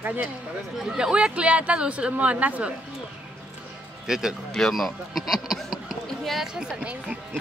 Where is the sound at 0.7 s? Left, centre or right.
Centre.